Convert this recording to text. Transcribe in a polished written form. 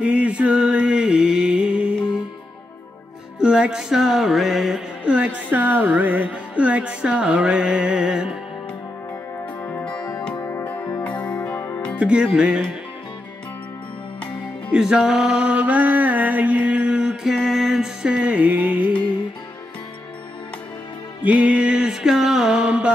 Easily. Like sorry, like sorry, like sorry. Forgive me is all that you can say. Years gone by.